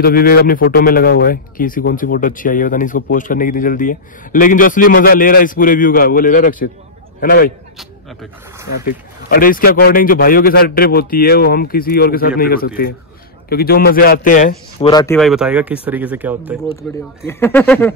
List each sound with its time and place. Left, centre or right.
0.0 s a man's voice: left
7.7 s a sound: centre
8.6 s a man's voice: left; by 16.5 s centre
17.3 s speech: centre